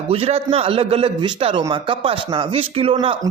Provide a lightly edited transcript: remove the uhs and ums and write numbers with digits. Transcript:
ગુજરાતના અલગ અલગ વિસ્તારોમાં કપાસના 20 કિલોના.